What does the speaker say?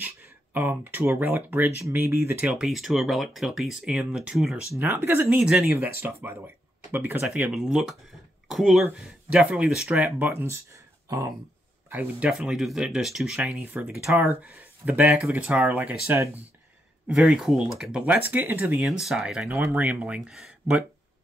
To a relic bridge, maybe the tailpiece to a relic tailpiece, and the tuners. Not because it needs any of that stuff, by the way, but because I think it would look cooler. Definitely the strap buttons. I would definitely do this too shiny for the guitar. The back of the guitar, like I said, very cool looking. But let's get into the inside. I know I'm rambling, but